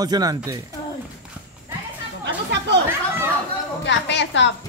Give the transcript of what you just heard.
Emocionante. Vamos, sapo. Ya pesa.